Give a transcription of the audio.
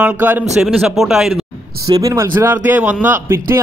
ആൾക്കാരും സെബിന് സപ്പോർട്ടായിരുന്നു. സെബിൻ മത്സരാർത്ഥിയായി വന്ന പിറ്റേ